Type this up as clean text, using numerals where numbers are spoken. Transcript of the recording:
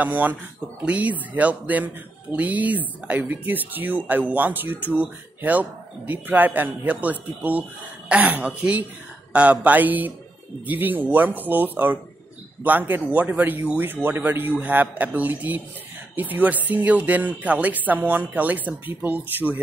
Someone, so please help them. Please, I request you, I want you to help deprived and helpless people, okay, by giving warm clothes or blanket, whatever you wish, whatever you have ability. If you are single, then collect someone, collect some people to